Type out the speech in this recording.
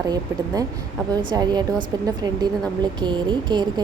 അറിയപ്പെടുന്നത്. അപ്പോൾ ചാഴികാട്ട് ഹോസ്പിറ്റലിന്റെ ഫ്രണ്ടിൽ നിന്ന് നമ്മൾ കയറി.